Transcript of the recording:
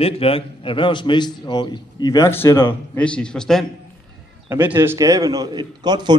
Netværk, erhvervsmæssigt og iværksættermæssig forstand, er med til at skabe et godt.